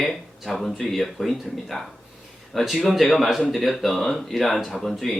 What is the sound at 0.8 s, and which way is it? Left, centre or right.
Speech, centre.